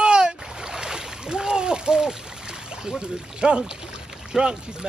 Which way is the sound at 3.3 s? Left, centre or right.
Right.